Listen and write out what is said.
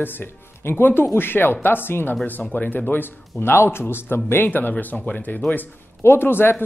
Enquanto o Shell está sim na versão 42, o Nautilus também está na versão 42, outros apps